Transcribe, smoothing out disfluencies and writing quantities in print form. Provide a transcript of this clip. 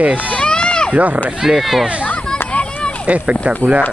Los reflejos. Espectacular.